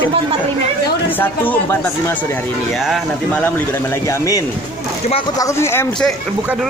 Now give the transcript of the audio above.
445. 1445 sore hari ini ya. Nanti malam lebih ramai lagi, amin. Cuma aku takut nih MC buka dulu.